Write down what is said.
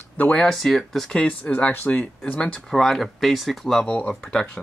The way I see it, this case is meant to provide a basic level of protection.